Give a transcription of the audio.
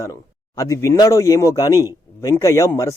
అది విన్నాడో ఏమో గాని వెంకయ్య.